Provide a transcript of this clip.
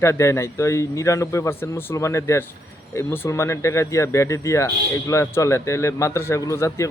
দেয় নাই। তো এই 99% মুসলমানের দেশ, এই মুসলমানের টাকা দিয়া ব্যাটে দিয়া এগুলা চলে, তাহলে মাদ্রাসাগুলো জাতীয়।